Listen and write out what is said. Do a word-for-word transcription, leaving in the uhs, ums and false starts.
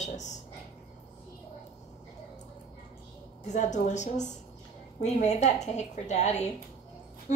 Is that delicious? We made that cake for Daddy.